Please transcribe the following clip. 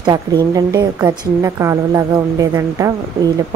అక్కడ ఏంటంటే ఒక చిన్న కాలువలాగా ఉండేదంట. వీళ్ళ.